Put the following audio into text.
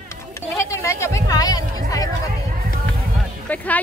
เฮ็ดจังไดจะไปขายอันอยู่ไสปกติ ไปขาย